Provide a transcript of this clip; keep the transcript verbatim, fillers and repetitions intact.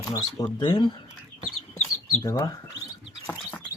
У нас один, два.